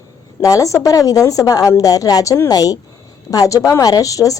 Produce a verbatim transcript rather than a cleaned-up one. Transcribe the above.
नालासोपारा विधानसभा आमदार राजन नाईक, भाजपा महाराष्ट्र.